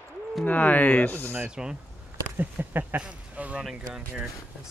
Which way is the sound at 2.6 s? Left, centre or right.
Right.